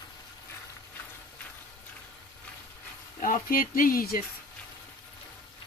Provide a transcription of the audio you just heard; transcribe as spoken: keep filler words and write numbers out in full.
Afiyetle yiyeceğiz.